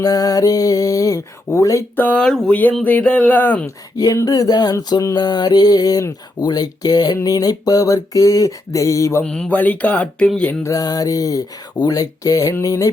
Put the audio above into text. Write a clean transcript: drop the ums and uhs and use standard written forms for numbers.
சொன்னாரே. உழைத்தால் உயர்ந்திடலாம் என்றுதான் சொன்னாரே. உழைக்க நினைப்பவர்க்கு தெய்வம் வழிகாட்டும் என்றாரே. உழைக்க நினை.